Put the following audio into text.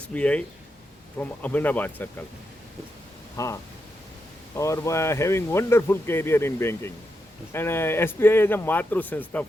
SBI from Ahmedabad circle. हाँ, और having wonderful career in banking and SBI is a मातृ संस्था।